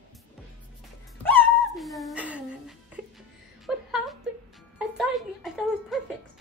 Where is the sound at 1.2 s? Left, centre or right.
Centre.